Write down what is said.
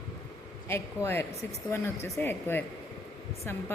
Acquire. Sixth one వచ్చేసి acquire.